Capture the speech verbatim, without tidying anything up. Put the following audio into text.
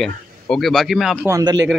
Okay, बाकी मैं आपको अंदर लेकर।